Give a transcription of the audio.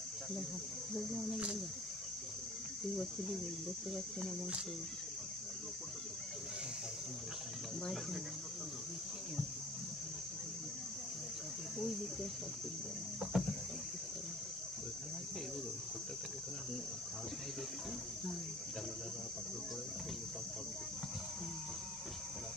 হাতি অনেকগুলো। তুই বলছিলি দেখতে পাচ্ছি না মসুর। ওই দিকে সব তুলবে। ওইখানে আছে এগুলো প্রত্যেকটা, ওখানে ঘাস নেই দেখছি, ডালা ডালা পাথর পড়ে আছে, এগুলো সব।